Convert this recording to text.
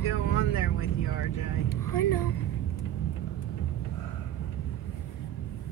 Go on there with you, RJ. I know.